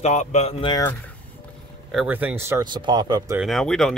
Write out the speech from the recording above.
Stop button there. Everything starts to pop up there. Now we don't